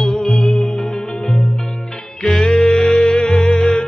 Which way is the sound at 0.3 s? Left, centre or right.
Centre.